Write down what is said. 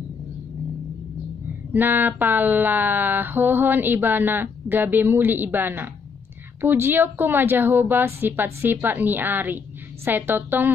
Na palahohon ibana, gabe muli ibana. Pujionku ma Jahowa sipat-sipat ni ari, sai tongtong.